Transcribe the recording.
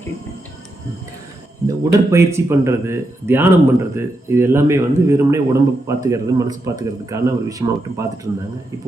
treatment. இந்த உடற்பயிற்சி பண்ணுறது, தியானம் பண்ணுறது, இது எல்லாமே வந்து வெறுமனே உடம்பை பார்த்துக்கிறது, மனசு பார்த்துக்கிறதுக்கான ஒரு விஷயமா மட்டும் பார்த்துட்டு இருந்தாங்க. இப்போ.